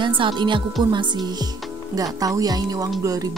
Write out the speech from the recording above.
Dan saat ini aku pun masih nggak tahu ya ini uang 2000